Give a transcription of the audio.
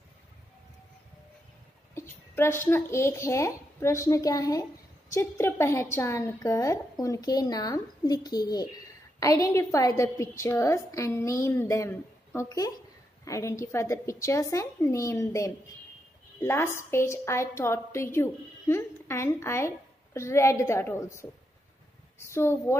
प्रश्न एक है। प्रश्न क्या है? चित्र पहचान कर उनके नाम लिखिए। Identify the pictures and name them. Okay, identify the pictures and name them. Last page I taught to you and I read that also. So what